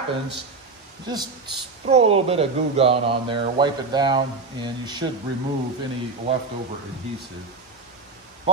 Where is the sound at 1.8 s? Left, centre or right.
Right.